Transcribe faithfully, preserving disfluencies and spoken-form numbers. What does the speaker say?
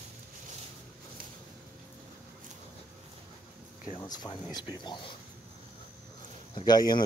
Okay, let's find these people. I got you in the